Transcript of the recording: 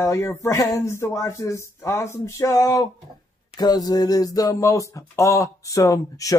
Tell your friends to watch this awesome show, because it is the most awesome show.